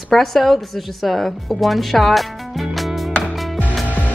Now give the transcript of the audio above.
Espresso. This is just a one shot.